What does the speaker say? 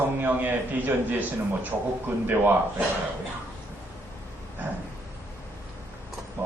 대통령의 비전 제시는 뭐 조국 근대화 그랬더라고요. 뭐.